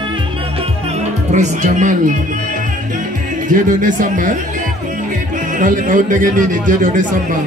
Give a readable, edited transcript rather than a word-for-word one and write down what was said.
Prince Jamal Dieudonné Samba, nalela yo ndenge nini Dieudonné Samba.